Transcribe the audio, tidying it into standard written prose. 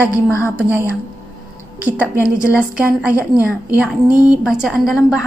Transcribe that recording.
Lagi Maha Penyayang. Kitab yang dijelaskan ayatnya, yakni bacaan dalam bahasa.